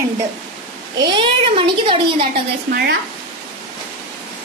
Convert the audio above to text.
ഉണ്ട്. 7 മണിക്ക് തുടങ്ങിയതാട്ടോ ഗൈസ് മഴ.